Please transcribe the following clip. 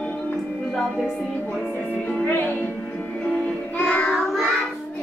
We love their singing voices. They're doing great. How much?